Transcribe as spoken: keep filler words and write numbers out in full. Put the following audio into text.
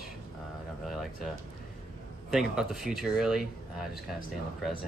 Uh, I don't really like to think about the future, really. I just kinda stay in the present.